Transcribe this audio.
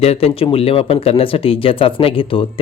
विद्यार्थ्यांचे मूल्यमापन करण्यासाठी ज्या चाचण्या घेतो.